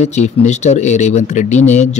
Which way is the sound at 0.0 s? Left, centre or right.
Left.